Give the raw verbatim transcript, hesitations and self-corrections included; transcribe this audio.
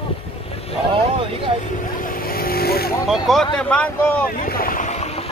No, diga ahí. Jocote, mango.